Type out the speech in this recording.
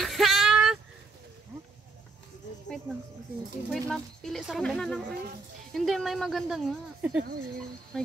Wait lang. Wait lang. Pili sa kabila lang. Hindi, may maganda nga. May